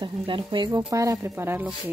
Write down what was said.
A juntar fuego para preparar lo que